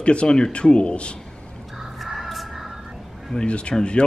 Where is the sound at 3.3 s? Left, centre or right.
Left.